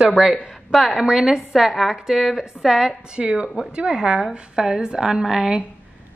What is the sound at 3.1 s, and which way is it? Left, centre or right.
Speech, right.